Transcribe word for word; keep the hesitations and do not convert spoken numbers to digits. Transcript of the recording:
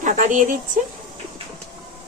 ঢাকা দিয়ে দিচ্ছি।